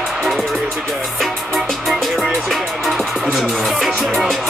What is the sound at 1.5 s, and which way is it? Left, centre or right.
Music, centre.